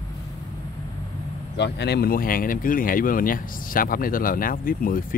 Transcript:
Rồi anh em mình mua hàng anh em cứ liên hệ với mình nha. Sản phẩm này tên là náo VIP 10.